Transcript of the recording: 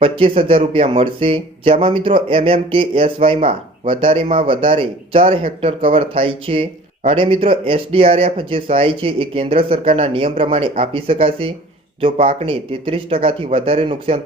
25,000 રૂપિયા મળશે. જેમાં મિત્રો, એમએમકેએસવાયમાં વધારેમાં વધારે 4 હેક્ટર કવર થાય છે. અને મિત્રો, એસડીઆરએફ જે સહાય છે એ કેન્દ્ર સરકારના નિયમ પ્રમાણે આપી શકાશે, જો પાકને 33%થી વધારે નુકસાન.